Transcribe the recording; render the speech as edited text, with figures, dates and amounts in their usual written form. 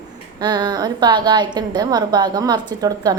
ഒരു പാകമായിട്ടുണ്ട്. മറുഭാഗം മറിച്ചിട്ട് കൊടുക്കുകയാണ്.